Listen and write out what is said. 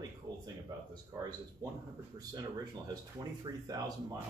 Really cool thing about this car is it's 100% original, has 23,000 miles.